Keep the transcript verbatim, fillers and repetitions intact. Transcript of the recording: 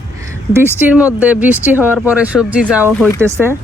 বৃষ্টির মধ্যে বৃষ্টি হওয়ার পরে সবজি যাওয়া হইতেছে।